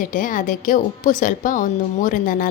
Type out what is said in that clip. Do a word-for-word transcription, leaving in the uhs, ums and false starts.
ಅದಕ್ಕೆ ಉಪ್ಪು ಸ್ವಲ್ಪ ಒಂದು ಮೂರಿಂದ ನಾಲ್ಕು.